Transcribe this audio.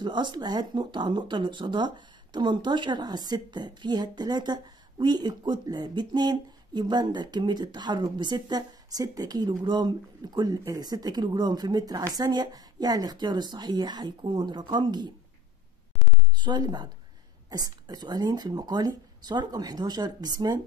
الأصل هات نقطة على النقطة اللي قصادها، 18 على 6 فيها التلاتة والكتلة ب2، يبقى عندك كمية التحرك ب6، 6 كيلو جرام لكل 6 كيلو جرام في متر على الثانية، يعني الاختيار الصحيح هيكون رقم ج. السؤال اللي بعده سؤالين في المقالي. سؤال رقم 11، جسمان.